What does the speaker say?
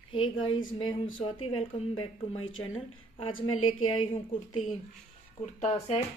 Hey guys, मैं हूं Swati, welcome back to my channel. आज मैं लेके आई हूं कुर्ता सेट।